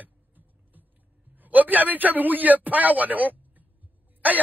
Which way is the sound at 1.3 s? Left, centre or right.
Right.